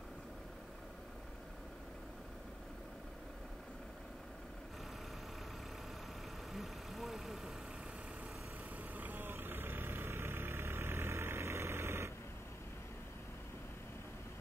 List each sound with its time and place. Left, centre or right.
6.5 s vehicle: centre
8.9 s vehicle: right